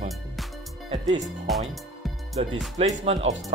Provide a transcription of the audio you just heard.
At this point, the displacement of